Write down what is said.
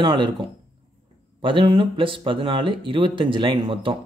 14 இருக்கும். 11 + 14 25 லைன் மொத்தம்.